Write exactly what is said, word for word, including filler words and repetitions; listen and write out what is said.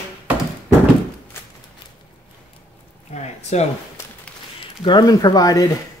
All right, so Garmin provided